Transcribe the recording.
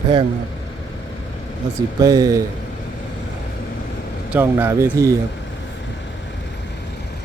แพงครับ เราสิไป จ้องหน้าเวทีครับ